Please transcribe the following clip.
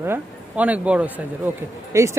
অনেক বড় সাইজের। ওকে, এই।